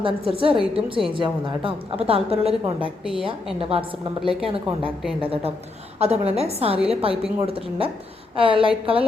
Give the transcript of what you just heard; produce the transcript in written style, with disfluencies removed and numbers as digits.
അതനുസരിച്ച് റേറ്റും ചേഞ്ച് ആവുന്നതാണ് കേട്ടോ. അപ്പോൾ താല്പര്യമുള്ളവർ കോൺടാക്ട് ചെയ്യുക. എന്റെ വാട്സപ്പ് നമ്പറിലേക്കാണ് കോൺടാക്ട് ചെയ്യേണ്ടത് കേട്ടോ. അതേപോലെ തന്നെ സാരിയിൽ പൈപ്പിംഗ് കൊടുത്തിട്ടുണ്ട്. Light colour.